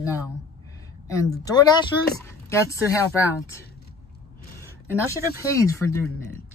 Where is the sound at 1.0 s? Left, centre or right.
Centre.